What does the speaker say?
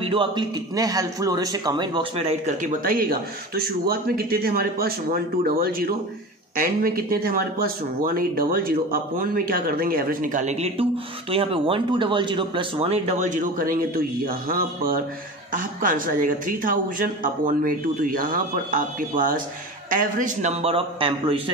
Video आपके लिए कितने हेल्पफुल हो रहे हैं उसे कमेंट बॉक्स में राइट करके बताइएगा। तो शुरुआत में कितने थे हमारे पास 1200, एंड में कितने थे हमारे पास 1800, अपॉन में क्या कर देंगे एवरेज निकालने के लिए 2। तो यहाँ पे 1200 प्लस 1800 करेंगे तो यहाँ पर आपका आंसर आ जाएगा 3000 अपॉन में 2। तो यहाँ पर आपके पास average number of employees.